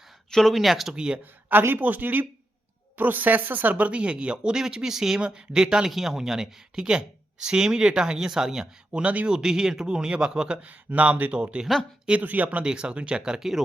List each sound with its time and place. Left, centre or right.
0.3 s speech: centre
0.9 s speech: centre
1.5 s speech: right
12.6 s speech: centre